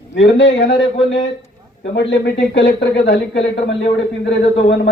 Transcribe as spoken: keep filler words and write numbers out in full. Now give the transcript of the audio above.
निर्णय घेणारे कोण आहेत? ते म्हटले, मीटिंग कलेक्टर का झाली. कलेक्टर म्हणले, एवढे पिंजरे देतो वन.